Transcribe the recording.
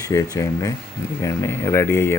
Share చేయండి. ఎందుకండి ready అయ్యే.